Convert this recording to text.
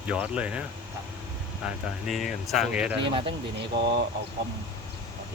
ยอดเลยนะ ครับ ตายตายนี่กันสร้างเอส นี่มาตั้งทีนี้ก็เอาคอม